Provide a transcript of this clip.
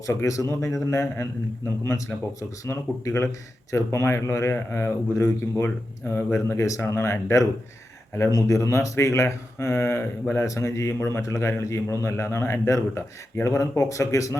POCSO case എന്ന് പറഞ്ഞു കഴിഞ്ഞാൽ തന്നെ നമുക്ക് മനസ്സിലാവും. പോക്സോ കേസ് എന്ന് പറഞ്ഞാൽ കുട്ടികൾ ചെറുപ്പമായുള്ളവരെ ഉപദ്രവിക്കുമ്പോൾ വരുന്ന കേസാണെന്നാണ് എന്റെ അറിവ്. അല്ലാതെ മുതിർന്ന സ്ത്രീകളെ ബലാത്സംഗം ചെയ്യുമ്പോഴും മറ്റുള്ള കാര്യങ്ങൾ ചെയ്യുമ്പോഴൊന്നും അല്ല എന്നാണ് എന്റെ അറിവ് കേട്ടോ. ഇയാൾ പറയുന്നത് പോക്സോ കേസ്.